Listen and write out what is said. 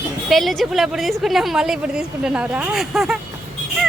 పెళ్లి చూపులు అప్పుడు తీసుకున్నాం, మళ్ళీ ఇప్పుడు తీసుకుంటున్నావురా.